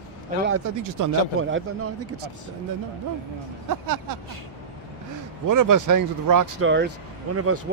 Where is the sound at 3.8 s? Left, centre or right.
Right.